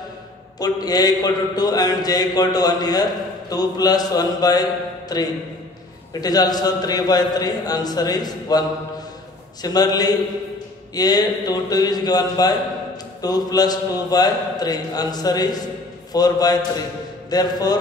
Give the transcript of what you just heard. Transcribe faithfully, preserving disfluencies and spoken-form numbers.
Put a equal to two and j equal to one here. two plus one by three. It is also three by three. Answer is one. Similarly, A two two is given by two plus two by three. Answer is four by three. Therefore,